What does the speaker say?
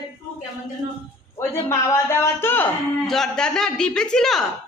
একটু কেমন যেন। ওই যে মাওয়া দেওয়া তো জর্দা না ডিপে ছিল।